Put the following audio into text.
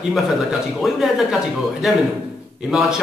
اما في هاد la catégorie ولا هاد la catégorie، وحده منهم. اما.